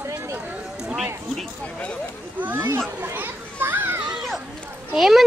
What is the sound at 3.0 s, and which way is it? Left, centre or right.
Children playing, right.